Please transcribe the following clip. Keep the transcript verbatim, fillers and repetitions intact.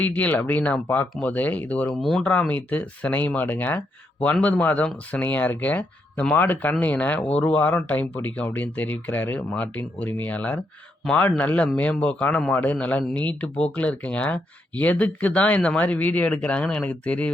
Detail அப்படின்னு நாம் பார்க்கும்போது இது ஒரு மூன்றாம் ஈத்து சினை மாடுங்க. ஒன்பது மாதம் சினையாக இருக்குது. இந்த மாடு கண்ணு என ஒரு வாரம் டைம் பிடிக்கும் அப்படின்னு தெரிவிக்கிறாரு மாட்டின் உரிமையாளர். மாடு நல்ல மேம்போக்கான மாடு, நல்லா நீட்டு போக்கில் இருக்குங்க. எதுக்கு தான் இந்த மாதிரி வீடியோ எடுக்கிறாங்கன்னு எனக்கு தெரிய.